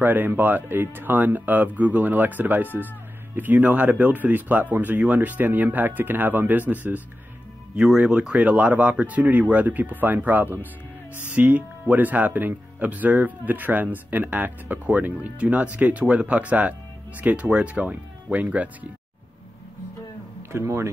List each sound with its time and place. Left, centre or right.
0.0 s speech: right
7.7 s speech: centre
20.5 s speech: right